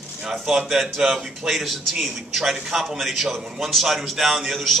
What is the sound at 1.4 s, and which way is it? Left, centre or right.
A man's voice, centre.